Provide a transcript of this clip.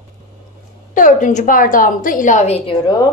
Dördüncü bardağımı da ilave ediyorum.